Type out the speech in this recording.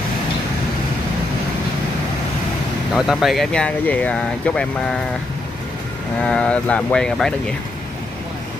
Rồi tạm biệt em nha, cái gì chúc em làm quen bán được nhiều.